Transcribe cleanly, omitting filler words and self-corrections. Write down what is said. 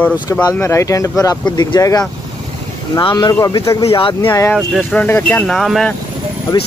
और उसके बाद में राइट हैंड पर आपको दिख जाएगा। नाम मेरे को अभी तक भी याद नहीं आया है उस रेस्टोरेंट का क्या नाम है, अभी।